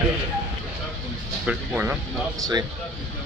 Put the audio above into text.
Прикольно, молодцы.